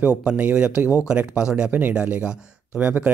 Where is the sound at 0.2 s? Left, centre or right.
Right.